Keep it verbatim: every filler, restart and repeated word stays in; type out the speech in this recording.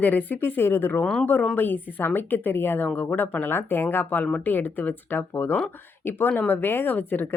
இந்த ரெசிபி செய்கிறது ரொம்ப ரொம்ப ஈஸி. சமைக்க தெரியாதவங்க கூட பண்ணலாம். தேங்காய் பால் மட்டும் எடுத்து வச்சுட்டா போதும். இப்போது நம்ம வேக வச்சுருக்கிற